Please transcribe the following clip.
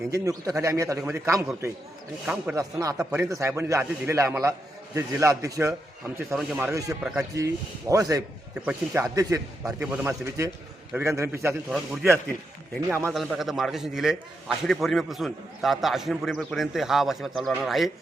यांच्या नेतृत्वाखाली आम्ही या तालुक्यामध्ये काम करतोय आणि काम करत असताना आतापर्यंत साहेबांनी जे आदेश दिलेला आहे आम्हाला, जे जिल्हा अध्यक्ष आमचे सर्वांचे मार्गदर्शक प्रकाशजी वावळ साहेब, ते पश्चिमचे अध्यक्ष आहेत भारतीय बौद्ध महासभेचे, रविकांत रणपिसे असतील, थोरात गुरुजी असतील, यांनी आम्हाला चांगल्या प्रकारचं मार्गदर्शन दिले. आषाढी पौर्णिमेपासून तर आता अश्विनी पौर्णिमेपर्यंत हा वासेवा चालू राहणार आहे.